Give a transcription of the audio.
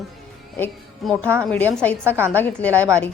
एक मोठा मीडियम साईजचा कांदा घेतलेला आहे बारीक.